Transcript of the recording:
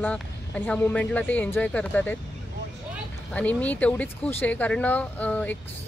आणि ह्या मुमेंटला ते एन्जॉय करतात आहेत आणि मी तेवढीच खुश आहे, कारण एक.